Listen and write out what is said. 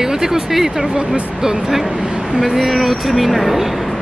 Eu ontem comecei a editar o vlog de ontem, mas ainda não o terminei.